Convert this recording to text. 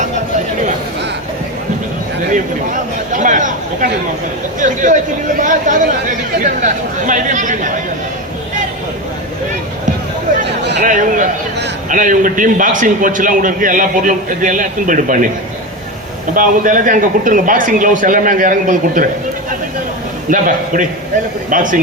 அம்மா, உட்காந்துருமா, உட்காந்து. அம்மா, இதையும் புரியுமா? அண்ணா, இவங்க டீம் பாக்ஸிங் கோச்லாம் கூட இருக்கு. எல்லா பொருளும் இது எல்லாம் எடுத்துன்னு போயிடுப்பா நீ. அப்போ அவங்க எல்லாத்தையும் அங்கே கொடுத்துருங்க. பாக்ஸிங் க்ளவுஸ் எல்லாமே அங்கே இறங்கும்போது கொடுத்துரு. இந்தாப்பா, குடி பாக்ஸிங்.